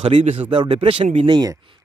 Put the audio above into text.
ख़रीद भी सकता है और डिप्रेशन भी नहीं है।